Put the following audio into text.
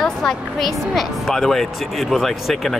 Smells like Christmas. By the way, it was like second.